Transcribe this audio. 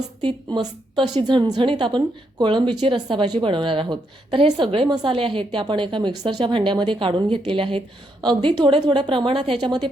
व्यवस्थित मस्त अशी झणझणीत आपण कोळंबीची रस्साभाजी बनवणार आहोत. तर हे सगळे मसाले आहेत ते आपण एका मिक्सरच्या भांड्यामध्ये काढून घेतलेले आहेत. अगदी थोड्या थोड्या प्रमाणात ह्याच्यामध्ये.